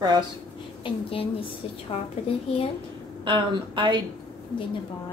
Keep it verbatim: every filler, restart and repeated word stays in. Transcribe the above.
Gross. And then it's the top of the hand. Um, I... And then the bottom.